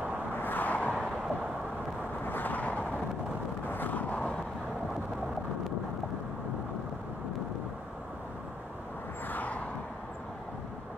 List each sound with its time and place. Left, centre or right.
0.4 s vehicle: left
2.2 s vehicle: left
9.3 s vehicle: left